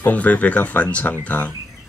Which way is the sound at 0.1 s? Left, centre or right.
Left.